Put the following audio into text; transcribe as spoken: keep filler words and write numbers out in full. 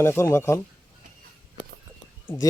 করবো এখন।